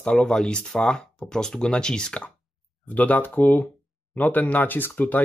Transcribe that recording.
Stalowa listwa po prostu go naciska. W dodatku, no ten nacisk tutaj